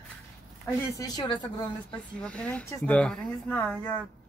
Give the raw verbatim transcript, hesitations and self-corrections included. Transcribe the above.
Олеся, еще раз огромное спасибо. Прям я честно Да. говорю, не знаю, я.